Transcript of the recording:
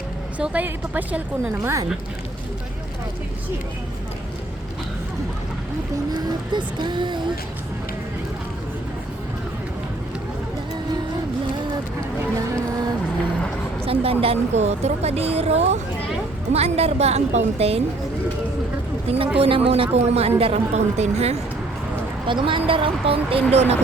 So kayo, ipapasyal ko na naman. Open up the sky. Love, love, love, love. Saan ba ang daan ko? Trocadero. Umaandar ba ang fountain? Tingnan ko na muna kung umaandar ang fountain, ha? Pag umaandar ang fountain, doon ako.